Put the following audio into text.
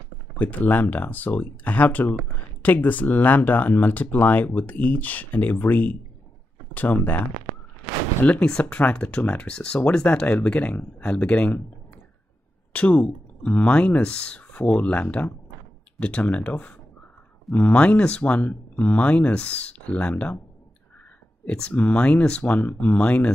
with lambda. So I have to take this lambda and multiply with each and every term there. And let me subtract the two matrices. So what is that I'll be getting? I'll be getting 2 minus 4 lambda, determinant of minus 1 minus lambda. It's minus 1 minus